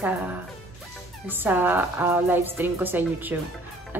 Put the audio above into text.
Sa live stream ko sa YouTube.